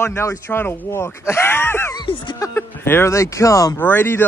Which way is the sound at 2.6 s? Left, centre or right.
Left.